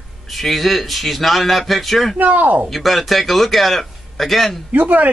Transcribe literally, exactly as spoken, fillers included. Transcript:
She's it. She's not in that picture? No. You better take a look at it again. You better.